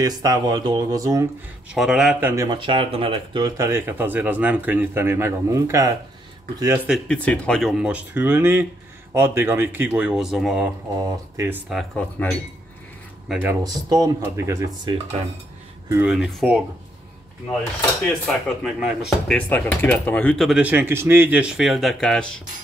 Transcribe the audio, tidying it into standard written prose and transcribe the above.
Tésztával dolgozunk, és ha arra rátenném a csárdameleg tölteléket, azért az nem könnyítené meg a munkát, úgyhogy ezt egy picit hagyom most hűlni, addig, amíg kigolyózom a tésztákat, meg elosztom, addig ez itt szépen hűlni fog. Na és a tésztákat meg már most a tésztákat kivettem a hűtőből, és ilyen kis 4,5 dekás.